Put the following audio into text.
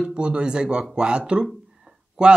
8 por 2 é igual a 4.